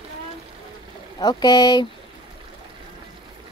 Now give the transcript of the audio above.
Okay.